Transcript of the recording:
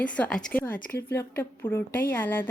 So আজকের ব্লগটা পুরোটাই আলাদা।